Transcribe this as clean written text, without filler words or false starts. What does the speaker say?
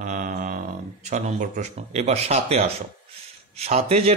6 নম্বর প্রশ্ন। এবার 7-এ আসো। 7-এ।